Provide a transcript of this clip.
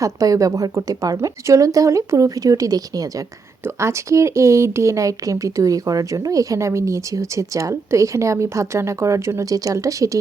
হাত পায়েও ব্যবহার করতে পারবেন। চলুন তাহলে পুরো ভিডিওটি দেখে নেওয়া যাক। তো আজকের এই ডে নাইট ক্রিমটি তৈরি করার জন্য এখানে আমি নিয়েছি হচ্ছে চাল। তো এখানে আমি ভাত রান্না করার জন্য যে চালটা সেটি